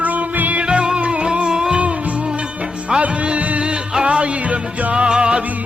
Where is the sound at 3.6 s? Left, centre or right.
Right.